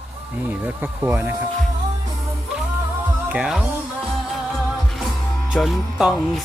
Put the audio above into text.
นี่รถพ่อครัวนะครับ แก้ว จนต้อง